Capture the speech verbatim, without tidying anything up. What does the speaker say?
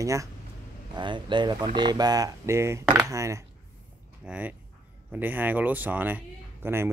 Nhá. Đấy, đây là con D ba, D, D hai này. Đấy, con D hai có lỗ sỏ này. Con này.